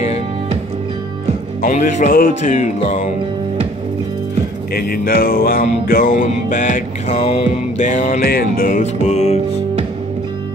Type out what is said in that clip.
On this road too long, and you know I'm going back home down in those woods.